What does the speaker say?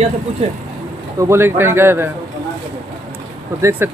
से पूछे तो बोले कि कहीं गए हुए हैं। तो देख सकते।